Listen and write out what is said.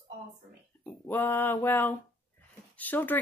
All for me. Well, she'll drink.